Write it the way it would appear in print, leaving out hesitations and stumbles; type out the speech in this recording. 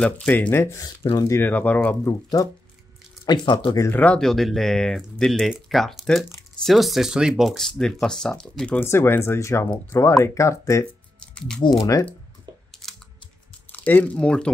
Pene, per non dire la parola brutta, è il fatto che il ratio delle carte sia lo stesso dei box del passato. Di conseguenza, diciamo, trovare carte buone è molto.